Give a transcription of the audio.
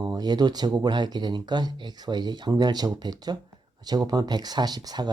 얘도 제곱을 하게 되니까 x, y 양변을 제곱했죠. 제곱하면 144가.